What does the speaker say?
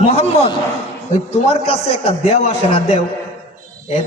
মোহাম্মদ, ওই তোমার কাছে একটা দেও আসে না, দেও।